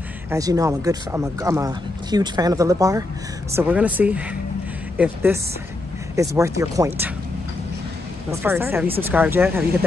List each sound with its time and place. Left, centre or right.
0.3 s speech: centre
8.3 s speech: centre